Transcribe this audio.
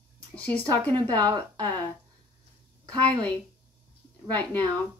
She's talking about Kylie right now.